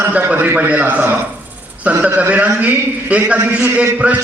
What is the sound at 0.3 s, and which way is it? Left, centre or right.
A man's voice, right.